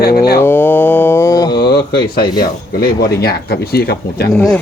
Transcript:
ใช้มาแล้ว เออ เคยใส่แล้ว ก็เลยบ่ได้ยากครับ เอฟซีครับ ฮู้จัก เลย